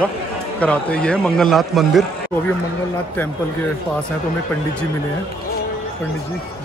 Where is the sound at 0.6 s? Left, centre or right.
Centre.